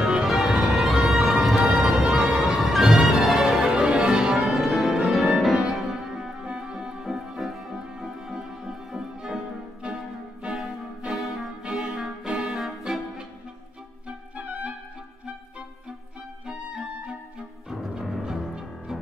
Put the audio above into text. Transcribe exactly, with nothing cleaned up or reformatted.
(no speech)